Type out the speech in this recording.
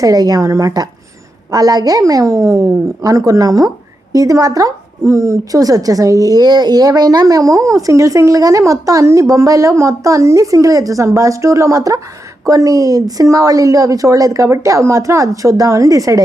అయ్యామన్నమాట. అలాగే మేము అనుకున్నాము. ఇది మాత్రం చూసి వచ్చేసాం. ఏవైనా మేము సింగిల్ సింగిల్గానే మొత్తం అన్ని బొంబాయిలో మొత్తం అన్నీ సింగిల్గా చూసాం. బస్ టూర్లో మాత్రం కొన్ని సినిమా వాళ్ళ ఇల్లు అవి చూడలేదు కాబట్టి అవి మాత్రం అది చూద్దామని డిసైడ్.